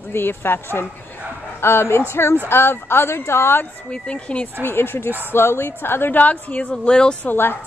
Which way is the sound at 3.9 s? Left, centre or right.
Left.